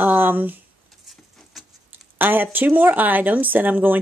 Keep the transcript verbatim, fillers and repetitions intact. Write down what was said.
Um, I have two more items that I'm going